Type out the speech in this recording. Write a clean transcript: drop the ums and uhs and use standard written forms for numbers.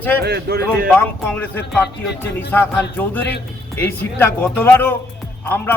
এবং বাম কংগ্রেসের প্রার্থী হচ্ছে নিশা খান চৌধুরী। এই সিটটা গতবারও আমরা